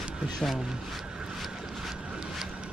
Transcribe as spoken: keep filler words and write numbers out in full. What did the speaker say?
Fish on.